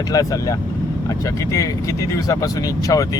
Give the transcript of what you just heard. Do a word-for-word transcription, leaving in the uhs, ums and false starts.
ला चालल्या. अच्छा, किती किती दिवसापासून इच्छा होती?